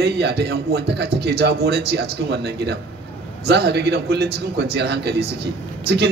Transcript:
Da 'yan uwantaka take jagoranci a cikin wannan gidan, za ka ga gidan kullum cikin kwanciyar hankali suke cikin.